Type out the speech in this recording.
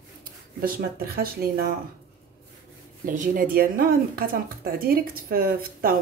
باش ما ترخاش لينا العجينة ديالنا. نبقى تنقطع direct في الطاوه.